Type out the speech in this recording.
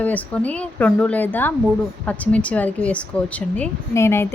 వేసుకొని 2 లేదా 3 పచ్చిమిర్చి వరకు వేసుకోవచ్చండి. నేనైతే.